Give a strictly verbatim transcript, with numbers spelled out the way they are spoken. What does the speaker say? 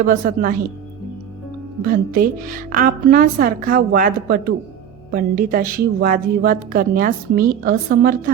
बसत नाही. भंते, आपणासारखा वादपटू पंडिताशी वादविवाद करण्यास मी असमर्थ.